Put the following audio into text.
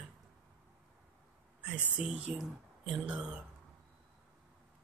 I see you in love.